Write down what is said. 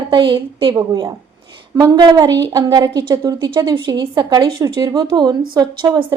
करता येईल ते बघूया. मंगळवारी अंगारकी चतुर्थीच्या दिवशी सकाळी शुचिर्भूत होऊन स्वच्छ वस्त्र.